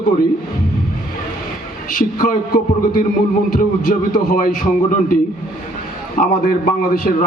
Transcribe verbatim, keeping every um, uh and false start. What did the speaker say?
করি শিক্ষা, ঐক্য, প্রগতির মূল মন্ত্রে উদযাপিত হওয়া এই সংগঠনটি আমাদের বাংলাদেশের।